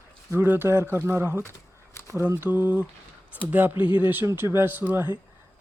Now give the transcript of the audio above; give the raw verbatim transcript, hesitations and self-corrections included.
Video तयार करणार आहोत. परंतु सध्या आपली ही रेशीमची बॅच सुरू आहे.